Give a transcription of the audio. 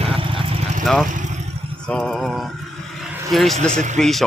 No? So, here is the situation.